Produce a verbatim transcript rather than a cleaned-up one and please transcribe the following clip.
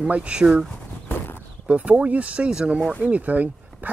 Make sure before you season them or anything,